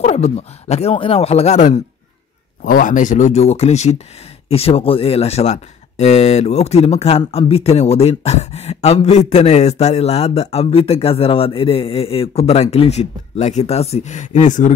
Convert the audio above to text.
Qurux badno, laakiin inaan wax lagaa dhalin waa wax meesha loo joogo. Clean sheet in shabaqooda ay ilaashadaan. Waa ogtiin nimankan unbeaten ay wadeen, unbeaten ay haystaan ilaa hadda. Unbeatenkaasay rabaan inay ku daraan clean sheet, laakiin taasi inay suura.